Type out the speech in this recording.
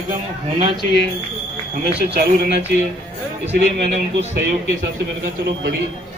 होना चाहिए, हमेशा चालू रहना चाहिए, इसलिए मैंने उनको सहयोग के हिसाब से मैंने कहा चलो बड़ी।